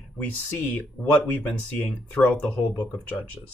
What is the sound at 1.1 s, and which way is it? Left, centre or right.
Speech, centre.